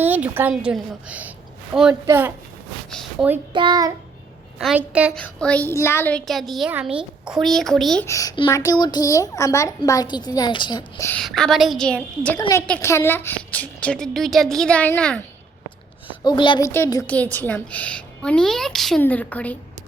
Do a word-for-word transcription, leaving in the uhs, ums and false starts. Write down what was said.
ঢুকানোর জন্য ওটা ওইটার আরেকটা ওই লাল ওইটা দিয়ে আমি খুঁড়িয়ে খুঁড়িয়ে মাটি উঠিয়ে আবার বালতিতে ঢালছিলাম। আবার ওই যে যে কোনো একটা খেলনা ছোটো ছোটো দুইটা দিয়ে দেয় না, ওগুলা ভিতরে ঢুকিয়েছিলাম অনেক সুন্দর করে।